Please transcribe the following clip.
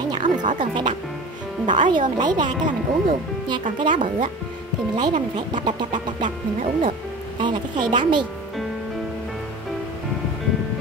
Nhỏ mình khỏi cần phải đập, mình bỏ vô mình lấy ra cái là mình uống luôn nha. Còn cái đá bự á thì mình lấy ra mình phải đập đập đập đập đập đập mình mới uống được. Đây là cái khay đá mi.